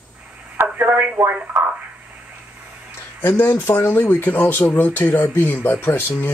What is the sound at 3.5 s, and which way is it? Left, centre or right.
Speech, left.